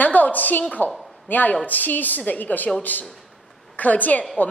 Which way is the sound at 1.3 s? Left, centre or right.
Left.